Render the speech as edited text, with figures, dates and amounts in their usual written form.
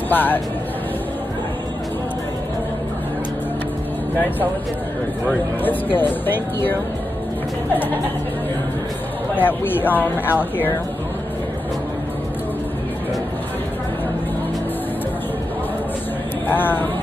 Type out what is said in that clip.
Spot. Guys, how is it? Great, man. It's good. Thank you. That we own out here.